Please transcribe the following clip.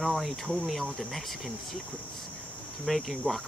And he told me all the Mexican secrets to making guacamole.